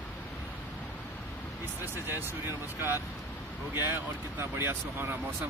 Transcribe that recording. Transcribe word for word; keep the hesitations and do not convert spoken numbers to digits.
इस तरह से जय सूर्य नमस्कार हो गया है और कितना बढ़िया सुहाना मौसम।